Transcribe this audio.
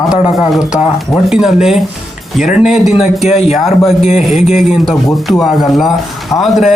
ಮಾತಾಡೋಕ್ಕಾಗುತ್ತಾ? ಒಟ್ಟಿನಲ್ಲಿ ಎರಡನೇ ದಿನಕ್ಕೆ ಯಾರ ಬಗ್ಗೆ ಹೇಗೆ ಹೇಗೆ ಅಂತ ಗೊತ್ತೂ ಆಗಲ್ಲ. ಆದರೆ.